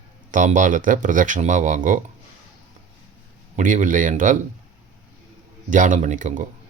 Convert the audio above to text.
தாம்பாலத்தை பிரதட்சணமாக வாங்கோ. முடியவில்லை என்றால் தியானம் பண்ணிக்கோங்க.